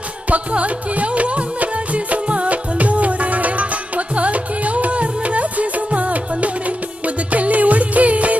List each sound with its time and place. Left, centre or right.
0.3 s music: right